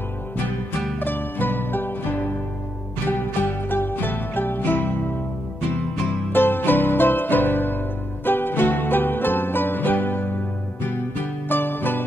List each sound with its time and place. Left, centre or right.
0.9 s music: left
6.3 s music: left